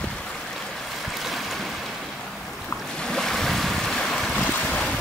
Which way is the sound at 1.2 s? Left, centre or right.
Centre.